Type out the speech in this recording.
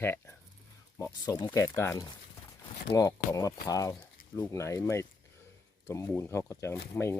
ะ เหมาะสมแก่การ งอกของมะพร้าวลูกไหนไม่ สมบูรณ์เขาก็จะไม่